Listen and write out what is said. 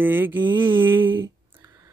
जिंदगी।